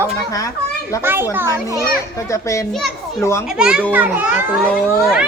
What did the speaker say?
นะคะ แล้วก็ส่วนทางนี้ก็จะเป็นหลวงปู่ดูลอตุโล